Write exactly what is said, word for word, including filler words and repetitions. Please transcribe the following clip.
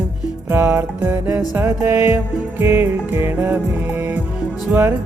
പ്രാർത്ഥന സദയം കേൾക്കണമേ. സ്വർഗ.